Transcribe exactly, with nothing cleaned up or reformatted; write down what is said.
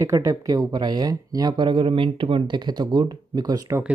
टिकर टेप के ऊपर आया है। यहाँ पर अगर हम एंट्री पॉइंट देखें तो good, because stock.